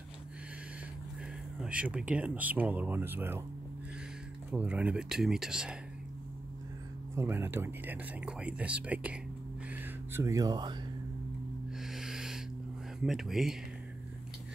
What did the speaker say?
I shall be getting a smaller one as well, probably around about 2 meters, for when I don't need anything quite this big. So we got midway.